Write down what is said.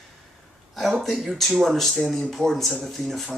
I hope that you too understand the importance of Athena Fund.